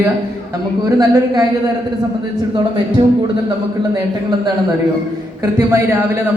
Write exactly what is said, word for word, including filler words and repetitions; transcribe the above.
നമുക്ക് ഒരു നല്ലൊരു കായിക താരത്തിനെ സംബന്ധിച്ചിടത്തോളം ഏറ്റവും കൂടുതൽ നമുക്കുള്ള നേട്ടങ്ങൾ എന്താണെന്നറിയോ? കൃത്യമായി രാവിലെ.